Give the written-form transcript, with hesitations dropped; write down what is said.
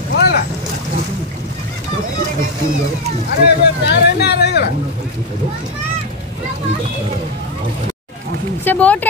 ସେ ବୋଟରେ।